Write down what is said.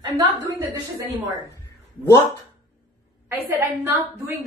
I'm not doing the dishes anymore. What? I said I'm not doing